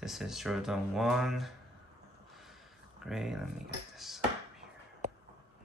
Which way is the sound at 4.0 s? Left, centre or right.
Centre.